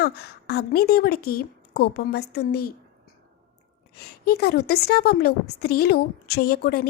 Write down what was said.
అగ్నిదేవుడికి కోపం వస్తుంది. ఇక ఋతుస్రావంలో స్త్రీలు చేయకూడని.